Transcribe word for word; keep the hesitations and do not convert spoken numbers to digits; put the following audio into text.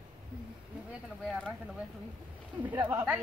Yo te lo voy a agarrar, te lo voy a subir. Mira, va. Dale.